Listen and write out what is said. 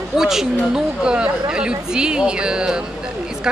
Очень много людей из